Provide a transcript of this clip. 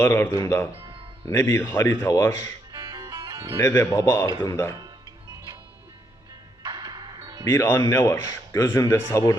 Ardında ne bir harita var ne de baba ardında. Bir anne var, gözünde sabır.